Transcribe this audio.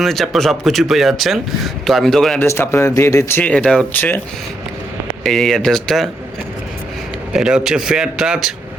নিচে আপনারা সব কিছু পেয়ে যাচ্ছেন। তো আমি দোকান অ্যাড্রেসটা আপনাদের দিয়ে দিচ্ছি। এটা হচ্ছে এই অ্যাড্রেসটা, এটা হচ্ছে ফেয়ার টাচ।